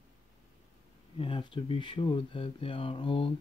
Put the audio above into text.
You have to be sure that they are all